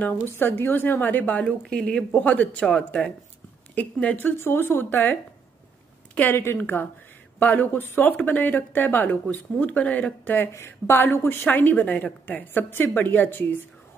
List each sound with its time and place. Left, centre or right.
0.4 s speech: left
1.7 s speech: centre
6.3 s a woman's voice: left